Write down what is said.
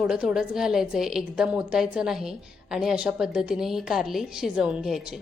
थोडं थोडंच घालायचं आहे, एकदम ओतायचं नाही आणि अशा पद्धतीने ही कारली शिजवून घ्यायची.